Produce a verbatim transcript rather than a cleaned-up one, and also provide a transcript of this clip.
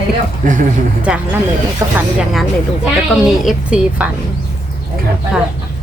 จ้ะนั่นเลยแม่ก็ฝันอย่างนั้นเลยลูกแล้วก็มี FC ฝัน ครับ ค่ะ